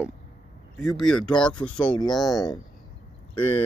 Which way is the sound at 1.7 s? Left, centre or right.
Centre.